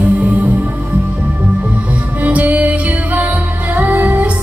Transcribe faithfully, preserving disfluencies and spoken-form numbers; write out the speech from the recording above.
Do you understand?